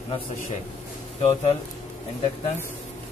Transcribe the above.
نفس الشيء، total inductance.